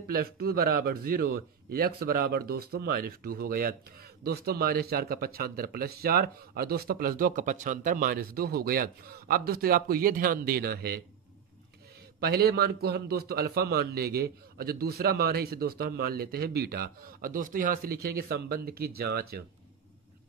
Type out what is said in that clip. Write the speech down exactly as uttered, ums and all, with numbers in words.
Plus two बराबर zero, x बराबर दोस्तों माइनस टू हो गया। दोस्तों माइनस चार का पक्षांतर प्लस चार और दोस्तों प्लस दो का पक्षांतर माइनस दो हो गया। अब दोस्तों आपको ये ध्यान देना है, पहले मान को हम दोस्तों अल्फा मान लेंगे और जो दूसरा मान है इसे दोस्तों हम मान लेते हैं बीटा। और दोस्तों यहाँ से लिखेंगे संबंध की जांच।